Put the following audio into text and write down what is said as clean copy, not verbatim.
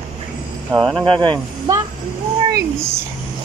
Oh, anong gagawin? Backwards.